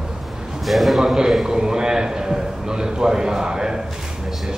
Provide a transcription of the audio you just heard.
Tenete conto che il comune non le può regalare, nel senso